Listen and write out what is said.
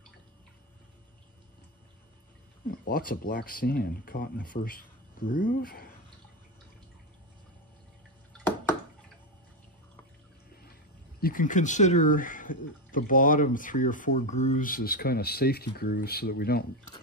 Lots of black sand caught in the first groove. You can consider the bottom 3 or 4 grooves as kind of safety grooves so that we don't